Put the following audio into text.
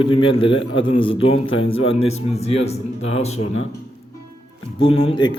Gördüğüm yerlere adınızı, doğum tarihinizi ve anne isminizi yazın. Daha sonra bunun